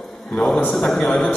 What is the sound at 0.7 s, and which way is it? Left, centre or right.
Speech, centre.